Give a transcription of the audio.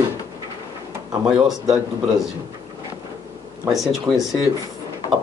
A maior cidade do Brasil. Mas se a gente conhecer a